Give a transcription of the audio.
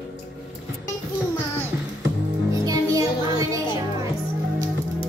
See mine. It's gonna be a combination.